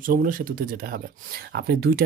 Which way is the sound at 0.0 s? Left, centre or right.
Right.